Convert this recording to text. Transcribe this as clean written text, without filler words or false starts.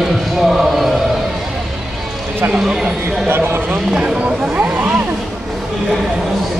Echar la bronca aquí, ¿sabes cómo son?